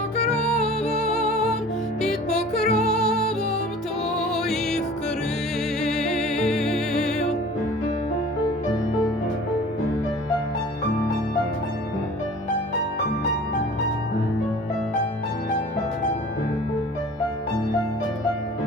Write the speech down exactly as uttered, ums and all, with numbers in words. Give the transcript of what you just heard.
Покровом, під покровом твоїх крил.